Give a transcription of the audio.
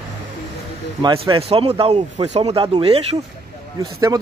Mas foi só mudar do eixo e o sistema.